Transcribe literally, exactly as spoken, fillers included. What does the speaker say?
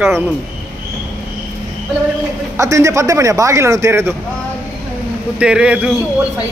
ಅತ್ತಿಂಜೆ ಪದ್ಯ ಪಣಿಯ ಬಾಗಿಲನ್ನು ತೆರೆದು ತೆರೆದು.